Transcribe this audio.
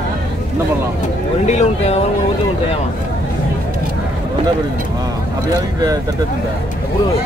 என்ன பண்ணலாம்? 2 கிலோ ஒன்று தேவை, 1 கிலோ ஒன்று தேவை. ரெண்டா பிரிக்கணும். அப்படியாவது தட்டு.